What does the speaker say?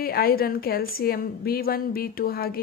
Iron, calcium, B1, B2 ಹಾಗೆ.